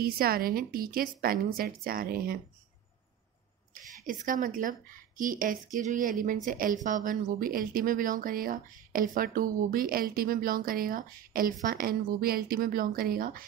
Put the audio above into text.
से आ रहे हैं, टी के स्पैनिंग सेट से आ रहे हैं। इसका मतलब कि एस के जो ये एलिमेंट्स है, अल्फ़ा 1 वो भी एल टी में बिलोंग करेगा, अल्फ़ा 2 वो भी एल टी में बिलोंग करेगा, अल्फ़ा एन वो भी एल टी में बिलोंग करेगा।